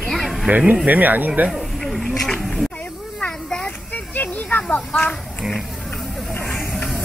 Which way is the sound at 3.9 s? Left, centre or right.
Left.